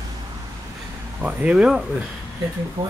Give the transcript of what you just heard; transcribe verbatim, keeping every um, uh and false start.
Right, here we are. We're getting quite